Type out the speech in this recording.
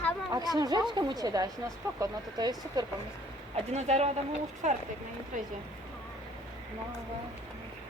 A książeczkę mu cię dać, no spoko, no to to jest super pomysł. A dinozaura damy mu w czwartek na imprezie. No właśnie.